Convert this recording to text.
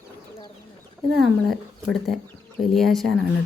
ഇത് നമ്മൾ ഇവിടുത്തെ വലിയാശാനാണ്.